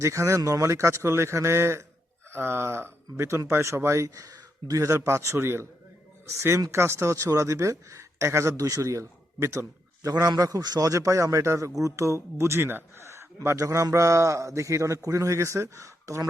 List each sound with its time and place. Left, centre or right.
0.0 s a man's voice: right
10.1 s a man's voice: right